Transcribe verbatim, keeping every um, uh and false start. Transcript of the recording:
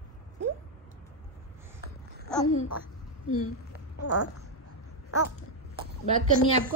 हम्म। बात करनी है आपको?